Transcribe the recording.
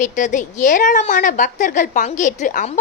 பெற்றது. ஏராளமான பக்தர்கள் பங்கேற்று.